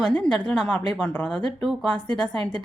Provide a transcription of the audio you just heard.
வந்து இந்த இடத்துல நம்ம அப்ளை பண்ணுறோம். அதாவது two cos theta sine theta.